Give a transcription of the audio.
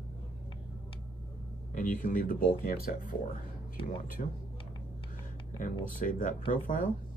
And you can leave the bulk amps at 4 if you want to. And we'll save that profile.